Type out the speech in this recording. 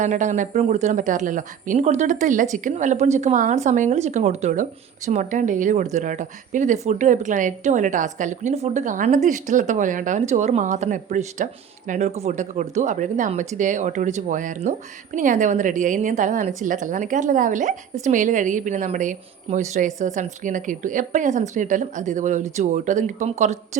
അങ്ങനെ എപ്പോഴും കൊടുത്തുവിടാൻ പറ്റാറില്ലല്ലോ. മീൻ കൊടുത്തുവിടത്തില്ല. ചിക്കൻ വല്ലപ്പോഴും ചിക്കൻ വാങ്ങുന്ന സമയങ്ങളിൽ ചിക്കൻ കൊടുത്തുവിടും. പക്ഷേ മുട്ട ഞാൻ ഡെയിലി കൊടുത്തുവിടാം കേട്ടോ. പിന്നെ ഇത് ഫുഡ് കഴിപ്പിക്കലാണ് ഏറ്റവും വലിയ ടാസ്ക്. അല്ല, കുഞ്ഞിന് ഫുഡ് കാണുന്നത് ഇഷ്ടമില്ലാത്ത പോലെയാണ് കേട്ടോ. അവന് ചോറ് മാത്രമാണ് എപ്പോഴും ഇഷ്ടം. രണ്ടുപേർക്ക് ഫുഡൊക്കെ കൊടുത്തു. അപ്പോഴേക്കും അമ്മച്ചി ഇതേ ഓട്ടോ പിടിച്ച് പോയായിരുന്നു. പിന്നെ ഞാൻ ദേ വന്ന് റെഡിയായി. ഞാൻ തല നനച്ചില്ല, തല നനയ്ക്കാറില്ല രാവിലെ. ജസ്റ്റ് മേല് കഴുകി പിന്നെ നമ്മുടെ മോയ്സ്ചറൈസർ സൺസ്ക്രീനൊക്കെ ഇട്ടു. എപ്പോൾ ഞാൻ സൺസ്ക്രീൻ ഇട്ടാലും അത് ഇതുപോലെ ഒലിച്ച് പോയിട്ടു. അതെനിക്കിപ്പം കുറച്ച്.